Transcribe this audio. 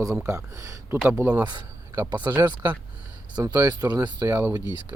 Замка. Тут була у нас яка пасажирська, з тої сторони стояла водійська.